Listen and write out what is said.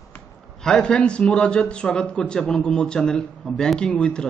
ହାଏ friends, ମୁଁ ରଜତ, ସ୍ୱାଗତ କରୁଛି ଆପଣଙ୍କୁ ମୋ channel banking with.